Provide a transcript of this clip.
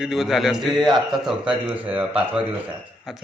किती दिवस झाले असतील? म्हणजे आजचा चौथा दिवस आहे, पाचवा दिवस आहे. आजचा.